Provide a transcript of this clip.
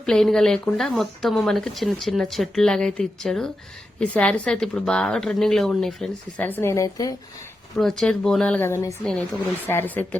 Plain గా లేకుండా మొత్తము మనకి చిన్న చిన్న చెట్లు లాగా అయితే ఇచ్చాడు. ఈ శారీస్ అయితే ఇప్పుడు బాగా ట్రెండింగ్ లో ఉన్నాయి ఫ్రెండ్స్. ఈ శారీస్ నేనైతే ఇప్పుడు వచ్చేది బోనాలు కదనేసి నేనైతే ఒక 2 శారీస్ అయితే.